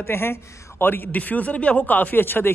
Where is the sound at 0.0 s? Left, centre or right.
Left.